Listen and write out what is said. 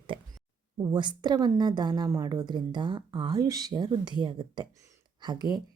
ವಸ್ತ್ರವನ್ನು ದಾನ ಮಾಡೋದ್ರಿಂದ ಆಯುಷ್ಯ ವೃದ್ಧಿಯಾಗುತ್ತೆ. ಹಾಗೆ.